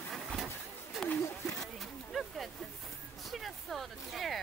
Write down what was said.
Look at this. She just saw the chair.